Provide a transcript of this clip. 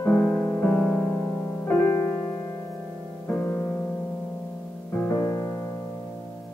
(no speech)